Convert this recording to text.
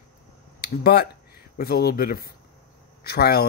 But with a little bit of trial